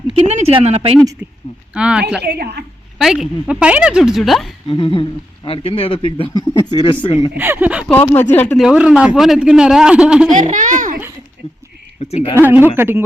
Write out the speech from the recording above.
కింద నుంచి కాదు నాన్న, పైనుంచి తీ. అట్లా పైకి, పైన చూడు చూడ. ఆడి కింద ఏదో పీక్దాం, సీరియస్గా ఉన్నా. కోపం వచ్చినట్టుంది. ఎవరు నా ఫోన్ ఎత్తుకున్నారా? వచ్చిందా? ఇంకొకటి.